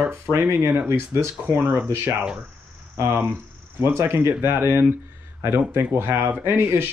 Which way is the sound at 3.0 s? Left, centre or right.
Right.